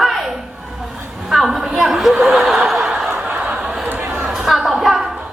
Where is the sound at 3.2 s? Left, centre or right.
Centre.